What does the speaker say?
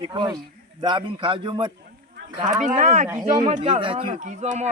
દાબીને ખાજો મત. દાબી ના, ગીજોમાં જ ગાલવાનો, ગીજોમાં.